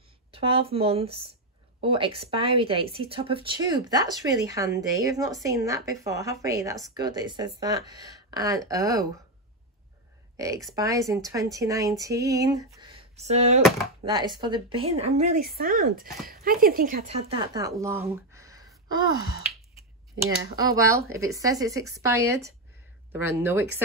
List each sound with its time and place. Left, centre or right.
0.3 s speech: right
10.3 s speech: centre
20.7 s speech: centre